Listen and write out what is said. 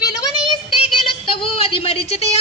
విలువని ఇస్తే గెలుస్తావు, అది మరిచితే.